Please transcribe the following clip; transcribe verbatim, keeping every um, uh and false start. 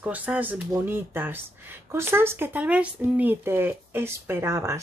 Cosas bonitas, cosas que tal vez ni te esperabas.